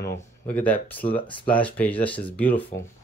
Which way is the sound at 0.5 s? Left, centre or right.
Centre.